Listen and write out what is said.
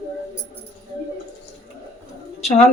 చాలు.